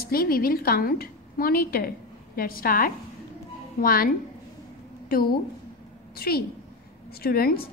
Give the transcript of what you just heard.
Firstly, we will count monitor. Let's start. 1, 2, 3. Students,